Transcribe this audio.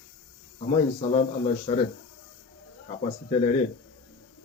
Ama insanların anlayışları, kapasiteleri,